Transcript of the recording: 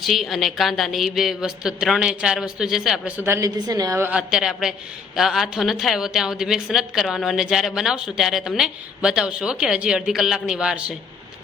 અને કાંદાને એ બે વસ્તુ, ત્રણે ચાર વસ્તુ જે છે આપણે સુધારી લીધી છે ને. હવે અત્યારે આપણે આથો ન થાય એવો ત્યાં સુધી મિક્સ નથી કરવાનો અને જ્યારે બનાવશું ત્યારે તમને બતાવશું. ઓકે, હજી અડધી કલાકની વાર છે.